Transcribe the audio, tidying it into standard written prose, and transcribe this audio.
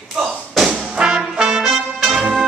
Four.